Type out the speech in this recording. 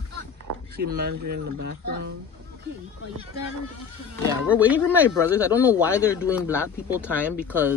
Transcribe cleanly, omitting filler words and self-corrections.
See Mandri in the background. Yeah, we're waiting for my brothers. I don't know why they're doing black people time because